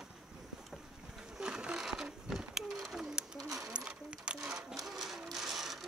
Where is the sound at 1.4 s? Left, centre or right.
Centre.